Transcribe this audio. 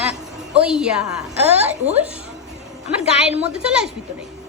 ওইয়া, ওই আমার গায়ের মধ্যে চলে আসবি তোরে।